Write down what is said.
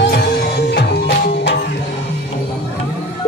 Jadi mungkin jangan istirahat langsung ke tempat.